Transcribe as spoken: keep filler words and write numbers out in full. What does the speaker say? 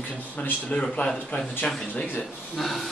Can manage to lure a player that's played in the Champions League, is it? No.